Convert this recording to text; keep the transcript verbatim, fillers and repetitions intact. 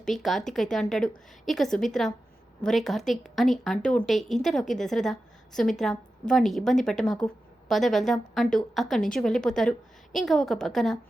చెప్పి కార్తిక్ అయితే అంటాడు. ఇక సుమిత్ర ఒరే కార్తిక్ అని అంటూ ఉంటే ఇంతలోకి దశరథ, సుమిత్ర వాణ్ణి ఇబ్బంది పెట్టమాకు, పద వెళ్దాం అంటూ అక్కడి నుంచి వెళ్ళిపోతారు. ఇంకా ఒక పక్కన.